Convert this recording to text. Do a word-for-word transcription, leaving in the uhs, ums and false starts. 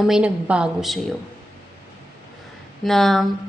May nagbago sa'yo. Na.